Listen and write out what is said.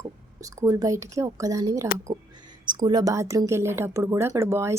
School బయటికి ఒక్కదానివి రాకు. స్కూల్లో బాత్రూమ్కి వెళ్ళేటప్పుడు కూడా అక్కడ బాయ్స్.